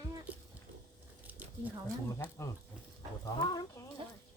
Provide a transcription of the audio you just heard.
กินเขา ปรุงไหมครับปวดท้อง อ๋อน้ำแข็งเลย